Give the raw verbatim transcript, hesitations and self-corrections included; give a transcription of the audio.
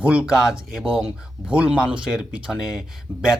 ভুল কাজ এবং ভুল মানুষের পিছনে।